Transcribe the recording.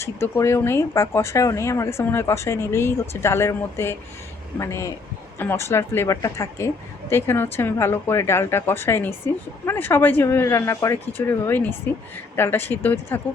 সিদ্ধ করেও নেই বা কষায়ও নেই। আমার কাছে মনে হয় কষায় নিলেই হচ্ছে ডালের মধ্যে মানে মশলার ফ্লেভারটা থাকে। তো এখানে হচ্ছে আমি ভালো করে ডালটা কষায় নিছি, মানে সবাই যেভাবে রান্না করে খিচুড়ি ওভাবেই নিছি। ডালটা সিদ্ধ হইতে থাকুক।